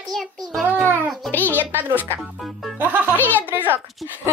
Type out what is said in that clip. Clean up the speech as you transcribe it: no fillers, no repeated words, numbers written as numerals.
Привет, подружка. Привет, дружок.